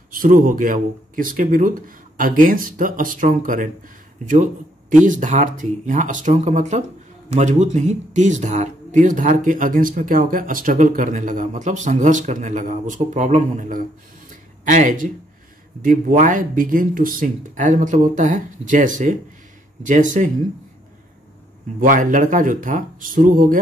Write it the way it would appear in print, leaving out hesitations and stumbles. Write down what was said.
शुरू हो गया वो, किसके विरुद्ध? Against the strong current, जो तेज धार थी। यहाँ स्ट्रॉन्ग का मतलब मजबूत नहीं, तेज धार, तेज धार के अगेंस्ट में क्या हो गया? स्ट्रगल करने लगा, मतलब संघर्ष करने लगा, उसको प्रॉब्लम होने लगा। As the boy began to sink, as मतलब होता है जैसे, जैसे ही बॉय लड़का जो था शुरू हो गया।